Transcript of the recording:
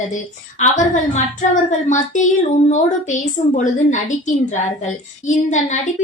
அவர்கள் மற்றவர்கள் மத்தியில் உன்னோடு பேசும் பொழுது நடிக்கின்றார்கள். இந்த நடிப்பு.